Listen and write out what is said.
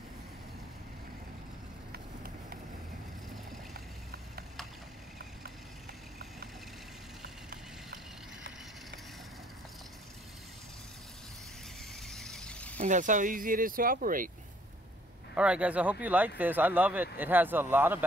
And that's how easy it is to operate. All right guys, I hope you like this. I love it. It has a lot of